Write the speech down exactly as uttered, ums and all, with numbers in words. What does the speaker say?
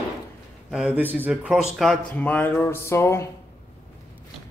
Uh, this is a crosscut miter saw.